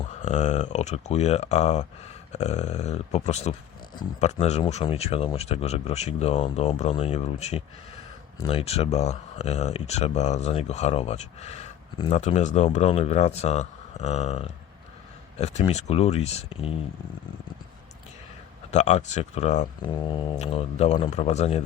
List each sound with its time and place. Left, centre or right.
0.2 s speech: left
18.7 s speech: left